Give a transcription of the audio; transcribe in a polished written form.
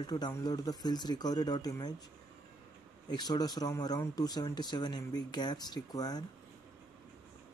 To download the Philz recovery.image Exodus ROM around 277 MB. GApps require.